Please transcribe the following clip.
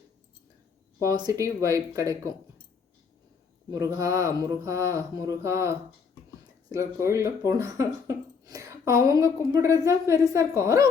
Positive vibe கிடைக்கும். முருகா முருகா முருகா. சிலர் கோயிலில் போனால் அவங்க கும்பிடுறது தான் பெருசாக இருக்கும்.